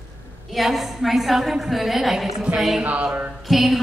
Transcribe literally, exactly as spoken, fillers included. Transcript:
Yes, myself included. I get to play Kane Hodder. Kane.